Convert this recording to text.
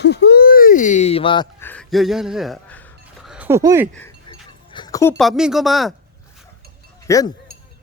เฮ้ยมาเยอะแยะเลยอ่ะ เฮ้ย ครูปรับมิ่งก็มา เห็น